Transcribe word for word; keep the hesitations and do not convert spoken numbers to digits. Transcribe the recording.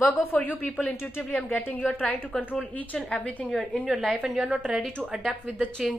Virgo, for you people, intuitively I'm getting you are trying to control each and everything you're in your life and you're not ready to adapt with the change.